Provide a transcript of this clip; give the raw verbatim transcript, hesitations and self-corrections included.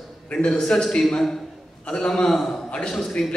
ரெண்டு research team, அது இல்லாமல் அடிஷ்னல் ஸ்க்ரீன்.